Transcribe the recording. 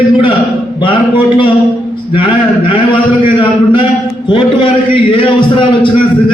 కూడా బార్ కోర్టులో న్యాయవాదులకే కాకుండా కోర్టు వారికి ఏ అవసరాలు వచ్చినా.